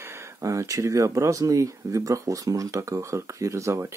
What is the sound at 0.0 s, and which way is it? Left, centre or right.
Speech, right.